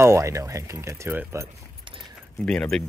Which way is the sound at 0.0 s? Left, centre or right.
Right.